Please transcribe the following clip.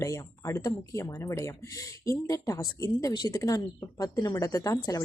விடயம், அடுத்த முக்கியமான விடயம், இந்த டாஸ்க், இந்த விஷயத்துக்கு நான் 10 நிமிடத்தை தான் செலவழி.